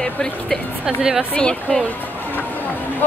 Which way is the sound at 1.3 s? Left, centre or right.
Centre.